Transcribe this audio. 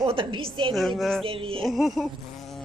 O da bir seviye, bir seviye.